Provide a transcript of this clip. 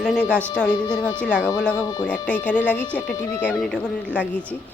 গাছটা অনেকদিন ধরে ভাবছি লাগাবো লাগাবো করে, একটা এখানে লাগিয়েছি, একটা টিভি ক্যাবিনেট ওখানে লাগিয়েছি।